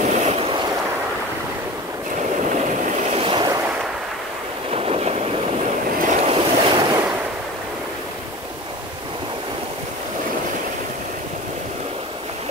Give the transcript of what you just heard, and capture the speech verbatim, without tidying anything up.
(no speech)